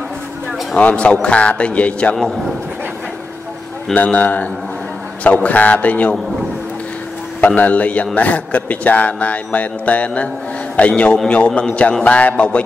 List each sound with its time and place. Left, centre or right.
0.7 s a man's voice: left
3.9 s a man's voice: left
7.3 s a man's voice: left